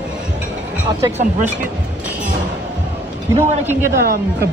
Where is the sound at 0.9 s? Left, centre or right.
Centre.